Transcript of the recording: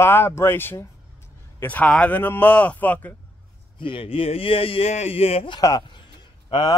Vibration is higher than a motherfucker. Yeah.